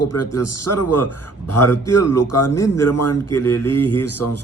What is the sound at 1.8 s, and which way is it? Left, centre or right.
A man's voice, left.